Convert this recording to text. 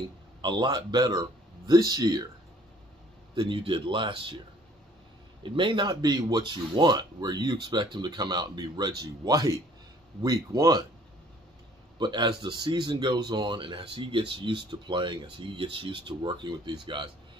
A lot better this year than you did last year. It may not be what you want, where you expect him to come out and be Reggie White week one. But as the season goes on and as he gets used to playing, as he gets used to working with these guys,